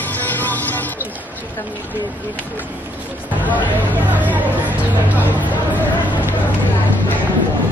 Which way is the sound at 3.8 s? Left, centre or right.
Right.